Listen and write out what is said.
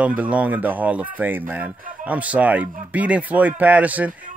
Don't belong in the Hall of Fame, man. I'm sorry. Beating Floyd Patterson.